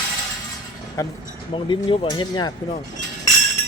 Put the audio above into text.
คันหม่องดินยุบอะเฮ็ดยากพี่น้อง